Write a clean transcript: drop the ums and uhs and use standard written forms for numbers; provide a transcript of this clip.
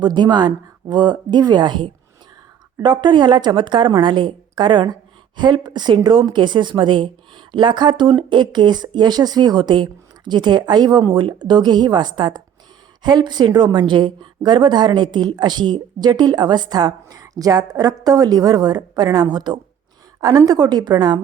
बुद्धिमान व दिव्य आहे. डॉक्टर ह्याला चमत्कार म्हणाले, कारण हेल्प सिंड्रोम केसेसमध्ये लाखातून एक केस यशस्वी होते, जिथे आई व मूल दोघेही वाचतात. हेल्प सिंड्रोम म्हणजे गर्भधारणेतील अशी जटिल अवस्था ज्यात रक्त व लिव्हरवर परिणाम होतो. अनंतकोटी प्रणाम.